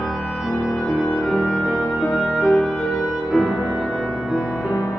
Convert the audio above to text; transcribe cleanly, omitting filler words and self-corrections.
(no speech)